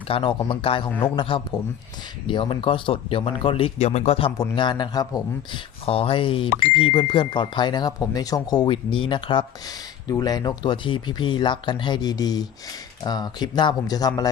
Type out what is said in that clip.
การออกกำลังกายของนกนะครับผม เดี๋ยวมันก็สด เดี๋ยวมันก็ลิก เดี๋ยวมันก็ทำผลงานนะครับผมขอให้พี่ๆเพื่อนๆปลอดภัยนะครับผมในช่วงโควิดนี้นะครับ ดูแลนกตัวที่พี่ๆรักกันให้ดีๆคลิปหน้าผมจะทำอะไร